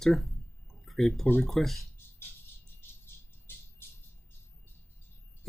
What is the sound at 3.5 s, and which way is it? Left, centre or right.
Music, left.